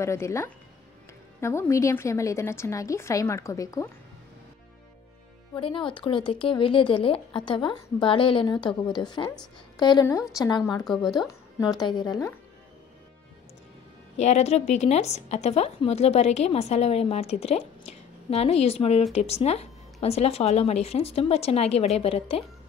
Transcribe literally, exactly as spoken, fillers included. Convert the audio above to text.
ಬರೋದಿಲ್ಲ. ನಾವು ಮೀಡಿಯಮ್ ಫ್ಲೇಮಲ್ಲಿ ಇದನ್ನು ಚೆನ್ನಾಗಿ ಫ್ರೈ ಮಾಡ್ಕೋಬೇಕು. ವಡೆನ ಒತ್ಕೊಳ್ಳೋದಕ್ಕೆ ವೀಳ್ಯದೆಲೆ ಅಥವಾ ಬಾಳೆ ಎಲೆನೂ ತೊಗೋಬೋದು ಫ್ರೆಂಡ್ಸ್. ಕೈಲೂ ಚೆನ್ನಾಗಿ ಮಾಡ್ಕೋಬೋದು. ನೋಡ್ತಾ ಇದ್ದೀರಲ್ಲ. ಯಾರಾದರೂ ಬಿಗಿನರ್ಸ್ ಅಥವಾ ಮೊದಲ ಬಾರಿಗೆ ಮಸಾಲೆ ವಡೆ ಮಾಡ್ತಿದ್ರೆ ನಾನು ಯೂಸ್ ಮಾಡಿರೋ ಟಿಪ್ಸ್ನ ಒಂದ್ಸಲ ಫಾಲೋ ಮಾಡಿ ಫ್ರೆಂಡ್ಸ್, ತುಂಬ ಚೆನ್ನಾಗಿ ವಡೆ ಬರುತ್ತೆ.